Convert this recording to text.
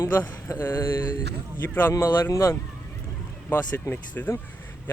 Yıpranmalarından bahsetmek istedim.